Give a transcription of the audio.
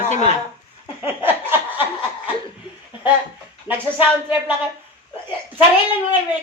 Nagsa-sound trip lang kami. Sarili mo.